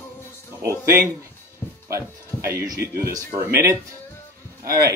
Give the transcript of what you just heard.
The whole thing, but I usually do this for a minute. All right.